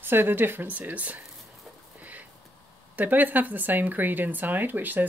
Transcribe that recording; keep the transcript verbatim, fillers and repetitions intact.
So the differences. They both have the same creed inside, which says